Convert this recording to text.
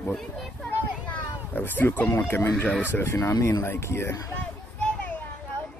But I will still come out, can enjoy yourself, you know what I mean? Like, yeah.